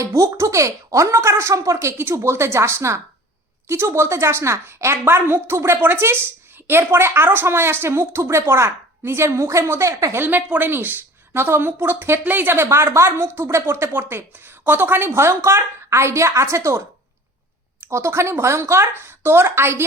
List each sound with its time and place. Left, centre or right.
0.0 s a woman's voice: right
10.2 s a woman's voice: right
17.8 s a woman's voice: right